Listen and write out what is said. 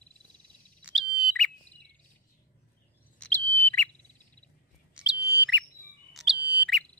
(no speech)